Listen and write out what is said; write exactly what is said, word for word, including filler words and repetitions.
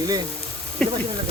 Ilabas mo lang.